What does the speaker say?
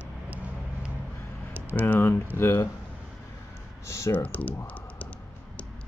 Round the circle.